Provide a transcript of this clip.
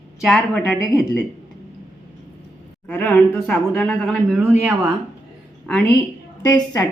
4 बटाटे घेतलेत, कारण तो साबुदाणा चांगला मिळून यावा आणि टेस्टसाठी.